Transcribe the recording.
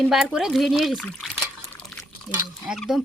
তিনবার করে ধুয়ে নিয়ে এসেছি, এই যে একদম।